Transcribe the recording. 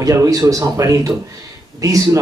Ya lo hizo de San Juanito. Dice una